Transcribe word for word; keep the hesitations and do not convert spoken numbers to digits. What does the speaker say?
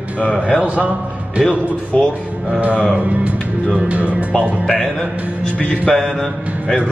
Uh, heilzaam, heel goed voor uh, de, de bepaalde pijnen, spierpijnen.